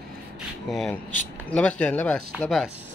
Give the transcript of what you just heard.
Ayan. Shh! Labas dyan, labas, labas.